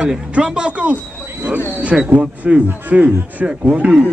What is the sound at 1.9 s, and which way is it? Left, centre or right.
Speech, centre.